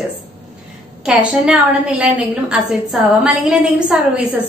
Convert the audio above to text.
Cash തന്നെ ആവണമെന്നില്ല, എന്തെങ്കിലും അസറ്റ്സ് ആവാം, അല്ലെങ്കിൽ എന്തെങ്കിലും സർവീസസ്.